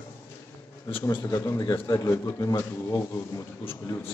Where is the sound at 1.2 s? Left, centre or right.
Left.